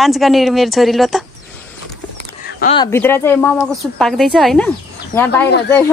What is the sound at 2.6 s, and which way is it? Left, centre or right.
Speech, centre.